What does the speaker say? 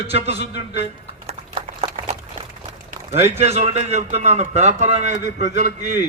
చిత్తశుద్ధి ఉంటే. దయచేసి ఒకటే చెప్తున్నాను, పేపర్ అనేది ప్రజలకి.